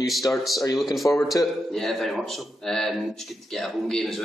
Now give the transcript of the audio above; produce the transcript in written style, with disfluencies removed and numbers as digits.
New starts. Are you looking forward to it? Yeah, very much so. It's good to get a home game as well.